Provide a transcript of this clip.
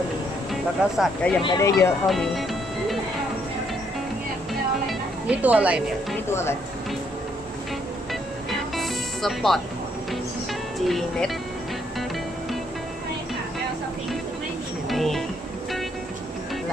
แล้วก็สัตว์ก็ยังไม่ได้เยอะเท่านี้ นี่ตัวอะไรเนี่ย นี่ตัวอะไร Spot Genet ใช่ค่ะแมวสฟิงค์คือไม่มี นี่